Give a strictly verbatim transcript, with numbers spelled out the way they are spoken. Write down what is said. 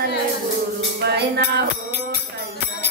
गुरु बहिना हो।